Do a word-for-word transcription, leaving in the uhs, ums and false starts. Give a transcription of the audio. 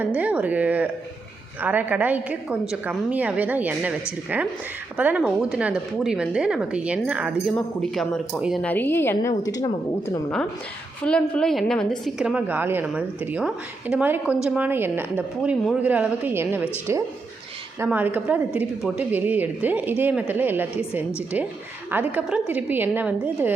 வந்து ஒரு அரை கடாய்க்கு கொஞ்சம் கம்மியாகவே தான் எண்ணெய் வச்சுருக்கேன். அப்போ தான் நம்ம ஊற்றின அந்த பூரி வந்து நமக்கு எண்ணெய் அதிகமாக குடிக்காமல் இருக்கும். இதை நிறைய எண்ணெய் ஊற்றிட்டு நம்ம ஊற்றினோம்னா ஃபுல் அண்ட் ஃபுல்லாக எண்ணெய் வந்து சீக்கிரமாக காலியான மாதிரி தெரியும். இந்த மாதிரி கொஞ்சமான எண்ணெய், இந்த பூரி மூழ்கிற அளவுக்கு எண்ணெய் வச்சுட்டு நம்ம அதுக்கப்புறம் அதை திருப்பி போட்டு வெளியே எடுத்து இதே மெத்தடில் எல்லாத்தையும் செஞ்சுட்டு அதுக்கப்புறம் திருப்பி எண்ணெய் வந்து இது.